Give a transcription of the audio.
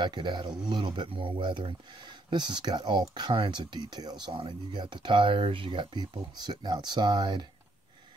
I could add a little bit more weathering. This has got all kinds of details on it. You got the tires, you got people sitting outside.